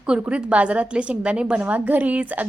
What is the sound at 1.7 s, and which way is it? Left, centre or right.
Speech, right.